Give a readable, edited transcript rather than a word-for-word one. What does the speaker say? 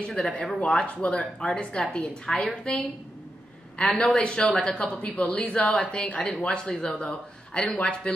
That I've ever watched where the artist got the entire thing. And I know they showed like a couple people. Lizzo, I think. I didn't watch Lizzo though. I didn't watch Billie.